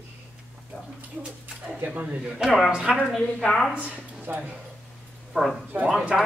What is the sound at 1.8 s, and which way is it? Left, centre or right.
Speech, right.